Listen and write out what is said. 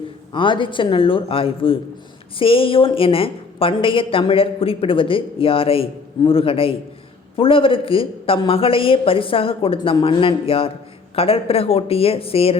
ஆதிச்சநல்லூர் ஆய்வு. சேயோன் என பண்டைய தமிழர் குறிப்பிடுவது யாரை? முருகனை. புலவருக்கு தம் மகளையே பரிசாக கொடுத்த மன்னன் யார்? கடற்பிறகோட்டிய சேரன்.